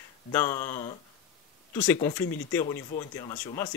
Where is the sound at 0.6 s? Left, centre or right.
Centre.